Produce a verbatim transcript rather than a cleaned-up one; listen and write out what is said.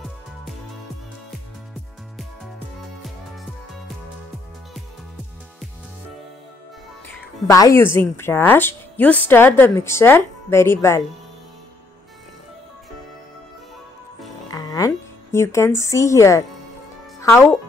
By using brush, you stir the mixture very well. And you can see here how